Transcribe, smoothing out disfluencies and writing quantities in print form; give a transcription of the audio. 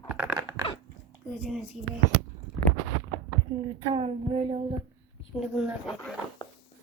Gördüğünüz gibi. Şimdi tamam, böyle oldu. Şimdi bunları da yapalım.